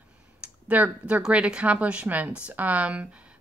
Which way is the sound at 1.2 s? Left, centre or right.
Centre.